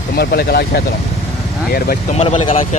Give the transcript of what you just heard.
Tummalapalli Kalakshetram, near by Tummalapalli Kalakshetram.